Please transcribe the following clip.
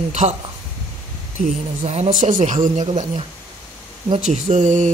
Thợ thì giá nó sẽ rẻ hơn nha các bạn nha. Nó chỉ rơi.